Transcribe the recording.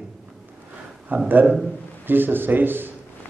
And then Jesus says,